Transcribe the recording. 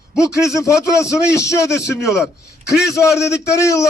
Bu krizin faturasını işçi ödesin diyorlar. Kriz var dedikleri yıllar.